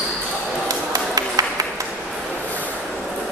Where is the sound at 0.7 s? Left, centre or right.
Right.